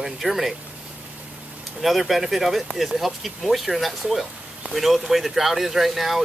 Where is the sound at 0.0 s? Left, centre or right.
Centre.